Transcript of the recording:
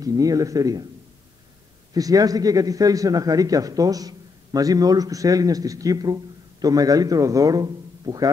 Κοινή ελευθερία. Θυσιάστηκε γιατί θέλησε να χαρεί και αυτός μαζί με όλους τους Έλληνες της Κύπρου το μεγαλύτερο δώρο που